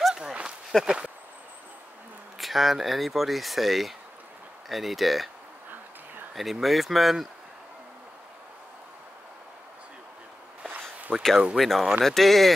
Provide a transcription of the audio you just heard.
Can anybody see any deer? Any movement? We're going on a deer